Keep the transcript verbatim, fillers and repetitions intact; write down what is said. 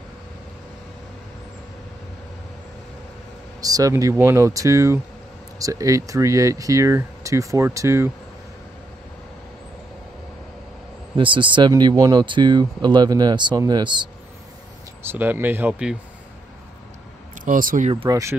seventy-one oh two, it's an eight three eight here, two four two. This is seventy-one oh two eleven S on this. So that may help you. Also your brushes.